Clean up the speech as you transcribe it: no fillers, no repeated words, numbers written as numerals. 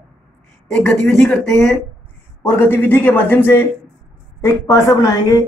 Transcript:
एक गतिविधि करते हैं और गतिविधि के माध्यम से एक पासा बनाएंगे।